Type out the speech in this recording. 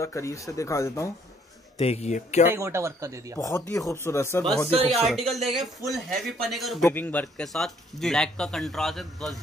करीब से दिखा देता हूँ, देखिए क्या गोटा वर्क का दे दिया, बहुत ही खूबसूरत सर, बहुत ही खूबसूरत आर्टिकल देखे, फुल हैवी पने का वीविंग वर्क के साथ, ब्लैक का कंट्रास्ट है।